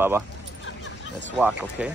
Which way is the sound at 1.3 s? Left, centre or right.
Centre.